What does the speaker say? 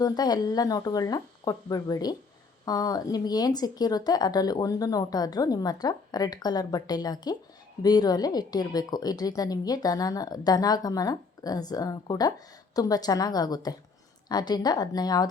ಅಂತ ಎಲ್ಲ ನೋಟುಗಳನ್ನ ಕೊಟ್ಬಿಡಬೇಡಿ. ನಿಮಗೇನು ಸಿಕ್ಕಿರುತ್ತೆ ಅದರಲ್ಲಿ ಒಂದು ನೋಟಾದರೂ ನಿಮ್ಮ ಹತ್ರ ರೆಡ್ ಕಲರ್ ಬಟ್ಟೆಯಲ್ಲಿ ಹಾಕಿ ಬೀರುವಲ್ಲೇ ಇಟ್ಟಿರಬೇಕು. ಇದರಿಂದ ನಿಮಗೆ ಧನಾಗಮನ ಕೂಡ ತುಂಬ ಚೆನ್ನಾಗಾಗುತ್ತೆ. ಆದ್ದರಿಂದ ಅದನ್ನ ಯಾವುದೇ.